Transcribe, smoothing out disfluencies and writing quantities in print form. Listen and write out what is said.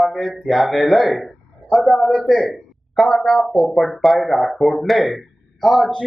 ધ્યાને લઈ અદાલતે કાના પોપટભાઈ રાઠોડને આજી.